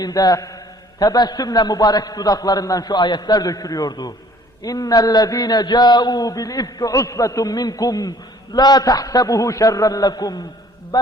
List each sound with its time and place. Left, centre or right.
0.0 s a man's voice: left
10.9 s mantra: left